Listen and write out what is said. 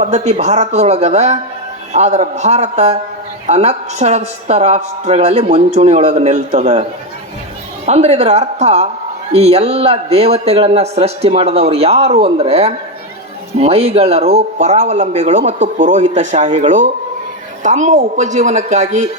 ಪದ್ಧತಿ ಭಾರತದೊಳಗದ. ಆದ್ರೆ ಭಾರತ ಅನಕ್ಷರಸ್ಥ ರಾಷ್ಟ್ರಗಳಲ್ಲಿ ಮುಂಚೂಣಿಯೊಳಗೆ ನಿಲ್ತದ. ಅಂದ್ರೆ ಇದರ ಅರ್ಥ, ಈ ಎಲ್ಲ ದೇವತೆಗಳನ್ನು ಸೃಷ್ಟಿ ಮಾಡಿದವರು ಯಾರು ಅಂದರೆ ಮೈಗಳರು, ಪರಾವಲಂಬಿಗಳು ಮತ್ತು ಪುರೋಹಿತಶಾಹಿಗಳು. ತಮ್ಮ ಉಪಜೀವನಕ್ಕಾಗಿ.